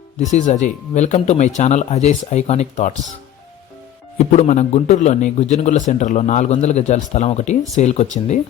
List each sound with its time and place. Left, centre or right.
0.2 s a man's voice: left
4.2 s a man's voice: left